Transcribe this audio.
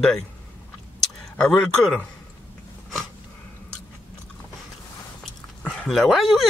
Day. I really coulda. Like, why you